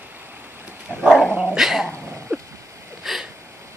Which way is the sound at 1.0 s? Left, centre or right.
Centre.